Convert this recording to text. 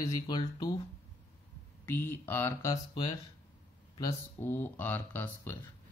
Is equal to PR का square plus OR का square.